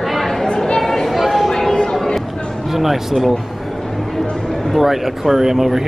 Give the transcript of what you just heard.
There's a nice little bright aquarium over here.